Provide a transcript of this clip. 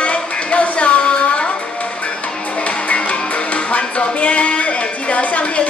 右手，换左边，哎，记得上电。